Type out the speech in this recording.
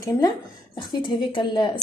كاملة. خديت هذيك.